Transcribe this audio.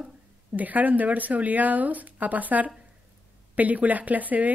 dejaron de verse obligados a pasar películas clase B.